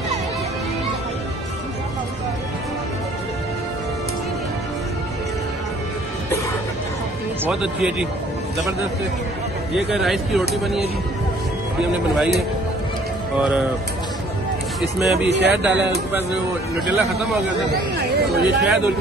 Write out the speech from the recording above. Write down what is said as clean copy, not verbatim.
बहुत अच्छी है जी, ज़बरदस्त है। ये क्या राइस की रोटी बनी है जी, अभी हमने बनवाई है और इसमें अभी शहद डाला है। उसके पास वो न्यूटेला ख़त्म हो गया था तो ये शहद और।